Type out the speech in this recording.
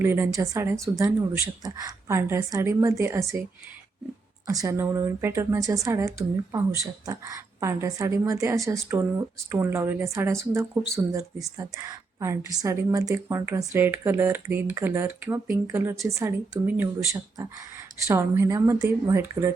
लिननच्या साड्यासुद्धा निवडू शकता. पांढऱ्या साडीमध्ये अशा नवनवीन पॅटर्नच्या साड्या तुम्ही पाहू शकता. पांढऱ्या साडीमध्ये अशा स्टोन स्टोन लावलेल्या साड्यासुद्धा खूप सुंदर दिसतात. पांढऱ्या साडीमध्ये contrast red colour, green colour किंवा पिंक कलरची साडी तुम्ही निवडू शकता. श्रावण महिन्यामध्ये व्हाईट कलर.